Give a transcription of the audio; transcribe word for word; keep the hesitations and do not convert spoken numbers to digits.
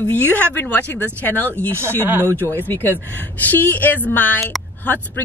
If you have been watching this channel, you should know Joyce because she is my hot spring.